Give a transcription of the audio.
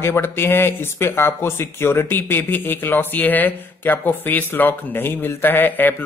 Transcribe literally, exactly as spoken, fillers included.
आगे बढ़ते हैं। इस पे आपको सिक्योरिटी पे भी एक लॉस ये है कि आपको फेस लॉक नहीं मिलता है, ऐप।